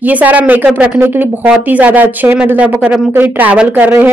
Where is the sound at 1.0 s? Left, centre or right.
Right.